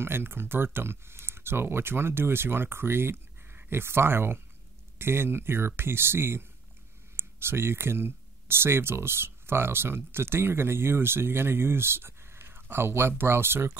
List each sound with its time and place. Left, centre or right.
0.0 s speech: right